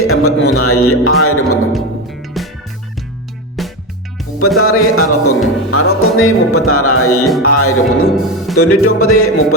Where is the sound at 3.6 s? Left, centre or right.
Centre.